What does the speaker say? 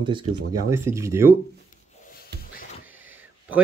Est-ce que vous regardez cette vidéo?